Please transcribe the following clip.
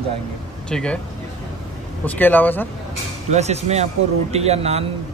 जाएंगे। ठीक है, उसके अलावा सर? प्लस इसमें आपको रोटी या नान।